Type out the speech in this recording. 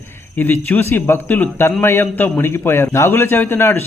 ఇది చూసి భక్తులు తన్మయంతో మునిగిపోయారు. నాగుల చవితి నాడు.